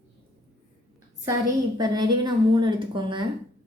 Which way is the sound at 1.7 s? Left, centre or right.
Centre.